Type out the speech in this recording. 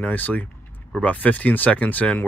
Nicely. We're about 15 seconds in.